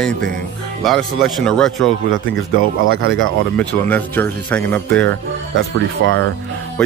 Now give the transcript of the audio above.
Main thing. A lot of selection of retros, which I think is dope. I like how they got all the Mitchell & Ness jerseys hanging up there. That's pretty fire. But